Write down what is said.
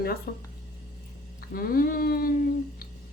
М'ясо.